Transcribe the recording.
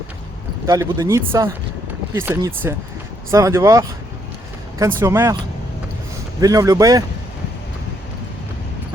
Далі буде Ніцца, після Ніцци Сан-Адювар, Кан-сюр-Мер, Вільньов-Любе.